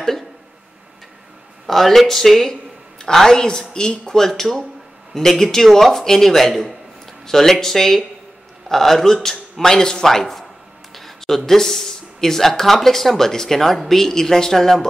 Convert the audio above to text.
Let's say I is equal to negative of any value. So let's say root minus 5. So this is a complex number. This cannot be irrational number.